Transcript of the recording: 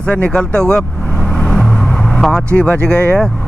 से निकलते हुए 5 ही बज गए हैं।